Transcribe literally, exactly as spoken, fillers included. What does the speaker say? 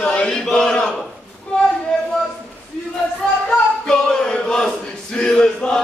I baraba. Ko je vlasnik svile zlata? Ko je vlasnik svile zlata?